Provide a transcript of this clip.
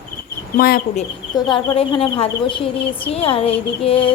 মায়াপুরে। তো তারপরে এখানে ভাত বসিয়ে দিয়েছি, আর এইদিকে।